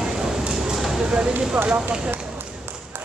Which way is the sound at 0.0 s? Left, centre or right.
Centre.